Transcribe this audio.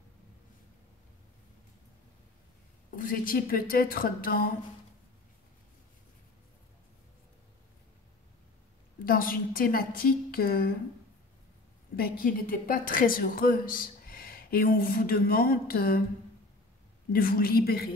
Vous étiez peut-être dans une thématique qui n'était pas très heureuse et on vous demande de vous libérer.